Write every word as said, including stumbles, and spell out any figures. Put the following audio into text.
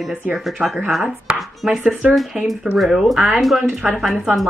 This year for trucker hats. My sister came through. I'm going to try to find this online.